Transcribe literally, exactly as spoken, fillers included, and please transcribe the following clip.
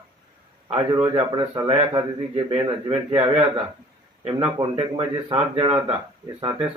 આજ રોજ આપણે સલાયા ખાતેથી જે બેન અજમેરથી આવ્યા હતા, એમના કોન્ટેક્ટમાં જે સાત જણા હતા એ સાતે.